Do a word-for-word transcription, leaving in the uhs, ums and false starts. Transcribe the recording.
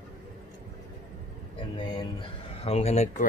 And then I'm gonna grab